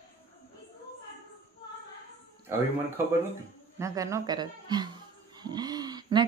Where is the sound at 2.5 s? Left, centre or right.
Centre.